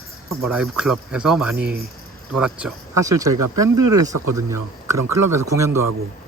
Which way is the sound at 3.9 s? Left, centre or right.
Centre.